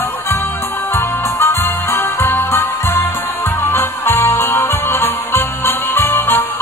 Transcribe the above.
(no speech)